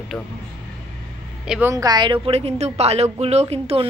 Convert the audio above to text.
এবং গায়ের ওপরে কিন্তু পালকগুলোও কিন্তু।